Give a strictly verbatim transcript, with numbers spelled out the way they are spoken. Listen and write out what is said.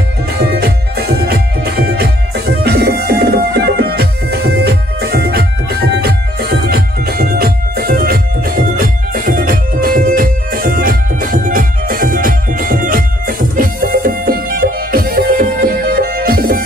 (no speech)